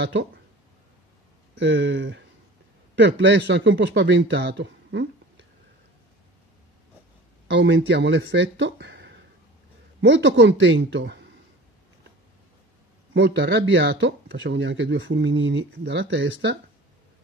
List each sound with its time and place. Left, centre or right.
0.0 s speech: right
1.6 s speech: right
7.4 s speech: right
13.1 s speech: right